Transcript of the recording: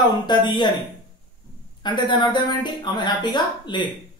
ఉంటది అని. అంటే దాని అర్థం ఏంటి? ఆమె హ్యాపీగా లేదు.